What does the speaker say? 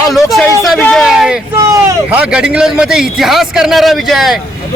हा लोकशाहीचा विजय आहे, हा गडहिंग्लजमध्ये इतिहास करणारा विजय आहे.